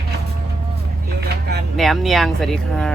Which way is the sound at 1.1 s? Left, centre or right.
Right.